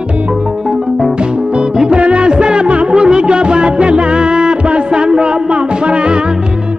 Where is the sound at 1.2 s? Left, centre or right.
Right.